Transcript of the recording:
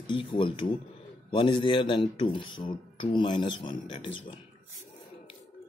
Equal to 1 is there, then 2, so 2 minus 1, that is 1.